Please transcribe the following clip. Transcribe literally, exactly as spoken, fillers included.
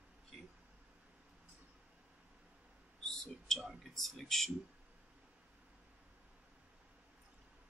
Okay, so target selection.